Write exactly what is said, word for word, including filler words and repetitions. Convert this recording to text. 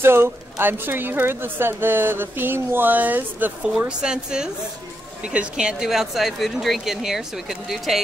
So I'm sure you heard the, the, the theme was the four senses, because you can't do outside food and drink in here, so we couldn't do taste.